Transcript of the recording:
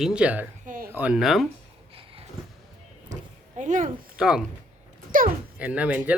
Ginger. হ্যাঁ। ওর নাম? ওর নাম টম। টম। এর নাম অ্যাঞ্জেল।